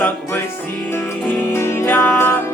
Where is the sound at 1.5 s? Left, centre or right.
Left.